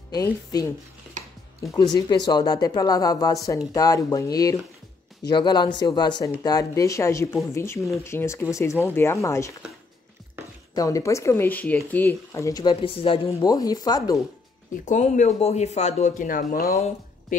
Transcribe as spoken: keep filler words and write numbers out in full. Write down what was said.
Enfim. Inclusive, pessoal, dá até pra lavar vaso sanitário, banheiro. Joga lá no seu vaso sanitário, deixa agir por vinte minutinhos que vocês vão ver a mágica. Então, depois que eu mexi aqui, a gente vai precisar de um borrifador. E com o meu borrifador aqui na mão,